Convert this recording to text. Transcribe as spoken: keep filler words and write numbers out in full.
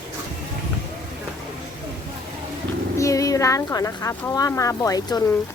รีวิวร้านก่อนนะคะ เพราะว่ามาบ่อยจน